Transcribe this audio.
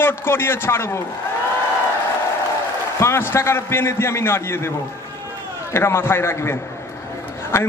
করিয়ে ছাড়বো। 5 টাকার পেনে দিয়ে আমি নাড়িয়ে দেব, এটা মাথায় রাখবেন। আমি।